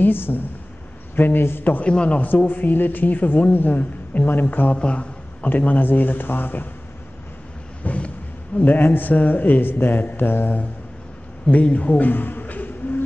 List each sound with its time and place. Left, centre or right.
0.0 s a man's voice: left
1.9 s a man's voice: left
4.7 s a sound: left
5.5 s speech: left
7.8 s a sound: left
8.5 s speech: left
11.5 s a man's voice: left